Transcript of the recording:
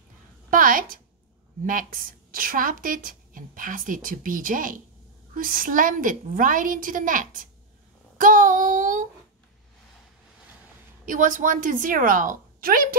But Max trapped it and passed it to BJ, who slammed it right into the net. Goal! It was 1-0. Dream.